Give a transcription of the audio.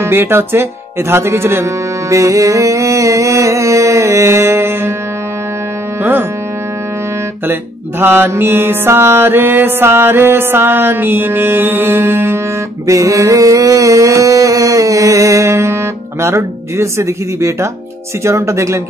বেটা হচ্ছে এই ধা থেকেই চলে যাবে, বে। হ্যাঁ, তাহলে ধা নি সা রে সা রে সা নি নি বে। আমি আরো ডিটেলসে দেখিয়ে দিই বেটা। শ্রীচরণটা দেখলেন।